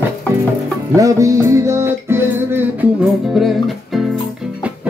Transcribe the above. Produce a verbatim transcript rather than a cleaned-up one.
La vida tiene tu nombre.